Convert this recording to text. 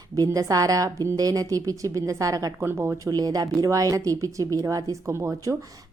బిందెసార బిందెైనా తీపిచ్చి బిందెసార కట్టుకొని పోవచ్చు, లేదా బీరువా అయినా తీపిచ్చి బీరువా తీసుకొని పోవచ్చు.